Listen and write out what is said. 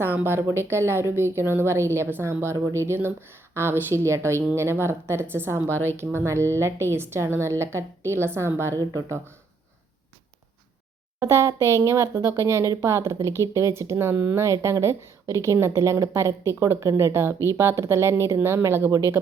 സാമ്പാർ പൊടിയൊക്കെ എല്ലാവരും ഉപയോഗിക്കണമെന്ന് പറയില്ലേ? അപ്പോൾ സാമ്പാർ പൊടിയുടെ ഒന്നും ആവശ്യമില്ല കേട്ടോ. ഇങ്ങനെ വറുത്തരച്ച സാമ്പാർ വയ്ക്കുമ്പോൾ നല്ല ടേസ്റ്റാണ്, നല്ല കട്ടിയുള്ള സാമ്പാർ കിട്ടും കേട്ടോ. അപ്പോൾ തേങ്ങ വറുത്തതൊക്കെ ഞാനൊരു പാത്രത്തിലേക്ക് ഇട്ട് വെച്ചിട്ട് നന്നായിട്ട് അങ്ങോട്ട് ഒരു കിണ്ണത്തിൽ അങ്ങോട്ട് പരത്തി കൊടുക്കുന്നുണ്ട് കേട്ടോ. ഈ പാത്രത്തിൽ തന്നെ ഇരുന്ന മുളക് പൊടിയൊക്കെ.